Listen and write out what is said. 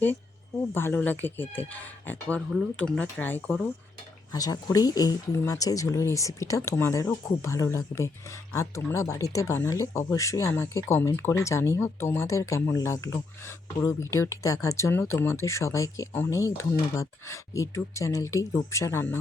খুব ভালো লাগে খেতে। একবার হলেও তোমরা ট্রাই করো। আশা করি এই রুই মাছের ঝোলের রেসিপিটা তোমাদেরও খুব ভালো লাগবে। আর তোমরা বাড়িতে বানালে অবশ্যই আমাকে কমেন্ট করে জানিও তোমাদের কেমন লাগলো। পুরো ভিডিওটি দেখার জন্য তোমাদের সবাইকে অনেক ধন্যবাদ। ইউটিউব চ্যানেলটি রূপসা রান্না।